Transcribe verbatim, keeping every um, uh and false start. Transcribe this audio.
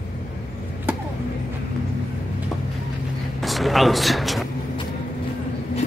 Out.